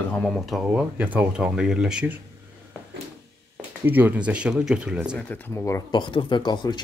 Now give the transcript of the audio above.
Hamam otağı var, yataq otağında yerləşir. Bu gördüyünüz əşyalar götürüləcək. Tam olaraq baxdıq və qalxırıq.